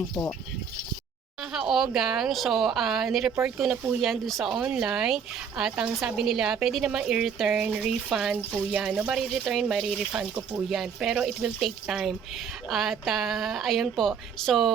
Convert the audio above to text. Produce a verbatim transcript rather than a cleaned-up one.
Po. Mga kaogang, so uh, nireport ko na po yan doon sa online at ang sabi nila, pwede naman i-return, refund po yan. No, mari-return, mari-refund ko po yan. Pero it will take time. At uh, ayun po. So,